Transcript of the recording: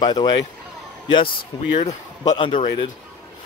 By the way. Yes, weird, but underrated.